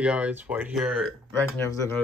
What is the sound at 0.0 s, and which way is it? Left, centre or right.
Speech, centre.